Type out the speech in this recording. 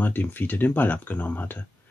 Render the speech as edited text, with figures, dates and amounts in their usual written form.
Dem Fiete den Ball abgenommen hatte.